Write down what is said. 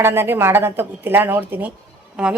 ಮಾಡೋದ್ರಿ ಮಾಡೋದಂತ ಗೊತ್ತಿಲ್ಲ, ನೋಡ್ತೀನಿ. ನಮ್ಮ ಮಮ್ಮಿ.